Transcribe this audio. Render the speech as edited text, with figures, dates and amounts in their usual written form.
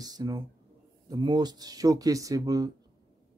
You know, the most showcaseable.